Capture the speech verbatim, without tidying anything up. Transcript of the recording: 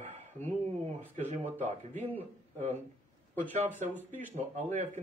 Ну, скажімо так, він е, почався успішно, але в